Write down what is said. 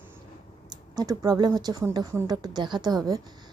একটু প্রবলেম হচ্ছে ফোনটা একটু দেখাতে হবে।